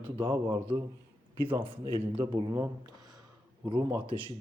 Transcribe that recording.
Daha vardı. Bizans'ın elinde bulunan Rum Ateşi.